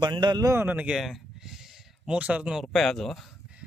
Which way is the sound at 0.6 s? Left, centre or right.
Right.